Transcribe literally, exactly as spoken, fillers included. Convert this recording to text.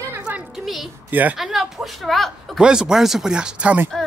Ran to me. Yeah. And I pushed her out. Okay. Where's where is everybody else? Tell me. Uh,